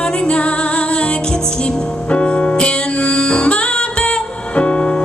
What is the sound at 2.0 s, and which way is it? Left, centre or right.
Music, left.